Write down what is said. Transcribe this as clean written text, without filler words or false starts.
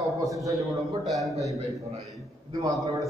Opposite side കൂടുമ്പോൾ tan pi by 4 ആയി. ഇത് മാത്രം ഇവിടെ.